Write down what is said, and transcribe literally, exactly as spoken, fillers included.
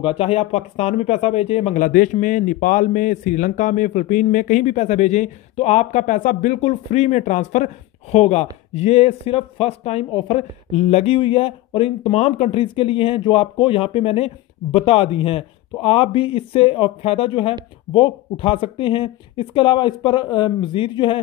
चाहे आप पाकिस्तान में पैसा भेजें, बांग्लादेश में, नेपाल में, श्रीलंका में, फिलीपीन में, कहीं भी पैसा भेजें तो आपका पैसा बिल्कुल फ्री में ट्रांसफ़र होगा। ये सिर्फ first time offer लगी हुई है और इन तमाम कंट्रीज़ के लिए हैं जो आपको यहाँ पे मैंने बता दी हैं। तो आप भी इससे फ़ायदा जो है वो उठा सकते हैं। इसके अलावा इस पर मज़ीद जो है।